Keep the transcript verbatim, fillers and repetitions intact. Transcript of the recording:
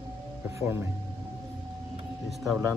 Que forme. Y está hablando.